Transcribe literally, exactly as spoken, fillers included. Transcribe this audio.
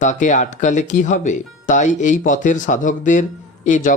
তাকে আটকালে কি হবে? তাই এই পথের সাধকদের এ।